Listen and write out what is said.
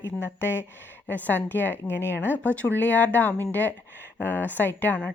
ഇന്നത്തെ സന്ധ്യ ഇങ്ങനെയാണ്. ഇപ്പോൾ ചുള്ളിയാർ ഡാമിന്റെ സൈറ്റാണ്.